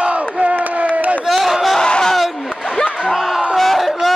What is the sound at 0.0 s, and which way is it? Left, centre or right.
Crowd, right.